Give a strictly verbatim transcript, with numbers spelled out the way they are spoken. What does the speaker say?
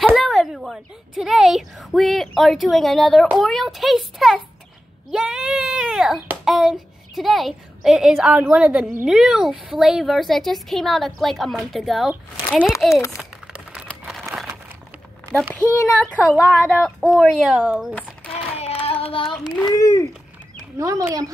Hello everyone! Today we are doing another Oreo taste test! Yeah! And today it is on one of the new flavors that just came out like a month ago. And it is the Pina Colada Oreos. Hey, how about me? Normally I'm